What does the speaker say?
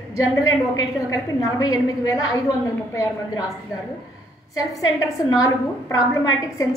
General and vocational కలిపి 48,536 మంది రాస్తున్నారు. Self centres 4, problematic.